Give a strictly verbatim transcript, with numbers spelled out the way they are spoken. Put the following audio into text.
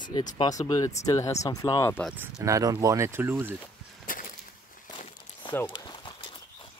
It's possible it still has some flower buds and I don't want it to lose it. So.